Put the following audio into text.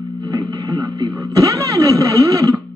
And cannot be Llama a nuestra línea.